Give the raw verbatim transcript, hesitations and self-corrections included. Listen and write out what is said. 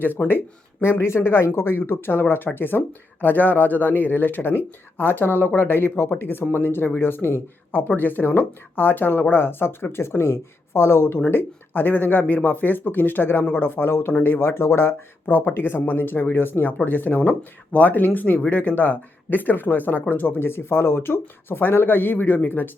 చేసుకోండి. మేము రీసెంట్గా ఇంకొక యూట్యూబ్ ఛానల్ కూడా స్టార్ట్ చేసాం, రజా రాజధాని రియల్ ఎస్టేట్ అని. ఆ ఛానల్లో కూడా డైలీ ప్రాపర్టీకి సంబంధించిన వీడియోస్ని అప్లోడ్ చేస్తూనే ఉన్నాం. ఆ ఛానల్ కూడా సబ్స్క్రైబ్ చేసుకుని ఫాలో అవుతుండండి. అదేవిధంగా మీరు మా ఫేస్బుక్, ఇన్స్టాగ్రామ్ను కూడా ఫాలో అవుతుండండి. వాటిలో కూడా ప్రాపర్టీకి సంబంధించిన వీడియోస్ని అప్లోడ్ చేస్తూనే ఉన్నాం. వాటి లింక్స్ని వీడియో కింద డిస్క్రిప్షన్లో ఇస్తాను, అక్కడ నుంచి ఓపెన్ చేసి ఫాలో అవ్వచ్చు. సో ఫైనల్గా ఈ వీడియో మీకు నచ్చితే.